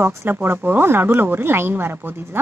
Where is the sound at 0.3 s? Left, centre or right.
Right.